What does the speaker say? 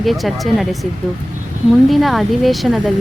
ಚರ್ಚೆ ನಡೆಸಿದ್ದು, ಮುಂದಿನ ಅಧಿವೇಶನದಲ್ಲಿ.